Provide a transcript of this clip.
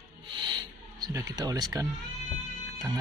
Sudah kita oleskan ke tangan.